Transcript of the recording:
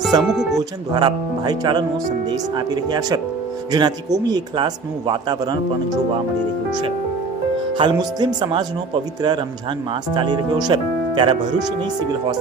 સમૂહ ભોજન દ્વારા ભાઈચારાનો સંદેશ આપી રહ્યા છે, જેનાથી કોમી ઇખલાસનું વાતાવરણ પણ જોવા મળી રહ્યું છે. હાલ મુસ્લિમ સમાજનો પવિત્ર રમઝાન માસ ચાલી રહ્યો છે, ત્યારે ભરૂચની સિવિલ.